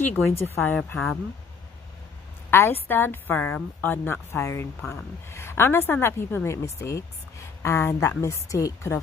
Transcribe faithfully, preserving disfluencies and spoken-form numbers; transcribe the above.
She going to fire Pam? I stand firm on not firing Pam. I understand that people make mistakes and that mistake could have